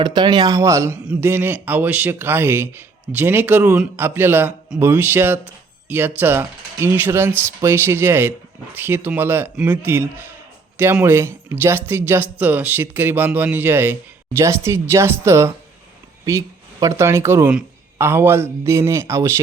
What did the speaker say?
पडताळणी अहवाल देणे आवश्यक आहे, जेणेकरून आपल्याला भविष्यात याचा इन्शुरन्स पैसे जे आहेत हे तुम्हाला मिळतील. त्यामुळे जास्तीत जास्त शेतकरी बांधवांनी जे आहे जास्तीत जास्त पीक पडताळणी करून अहवाल देणे आवश्यक.